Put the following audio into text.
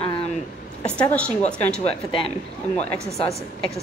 establishing what's going to work for them and what exercises